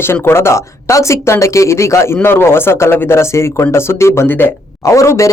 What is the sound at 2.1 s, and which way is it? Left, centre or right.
Speech, left.